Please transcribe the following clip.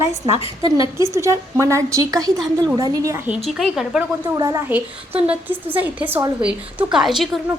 आहेस ना, तर नक्कीच तुझ्या मनात जी काही धांदल उडालेली आहे, जी काही गडबड गोंधळ उडाला आहे, तो नक्कीच तुझा इथे सॉल्व्ह होईल. तू काळजी करू नको.